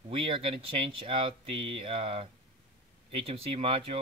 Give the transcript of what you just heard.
We are going to change out the HMC module.